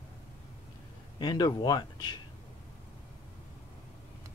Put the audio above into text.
End of watch.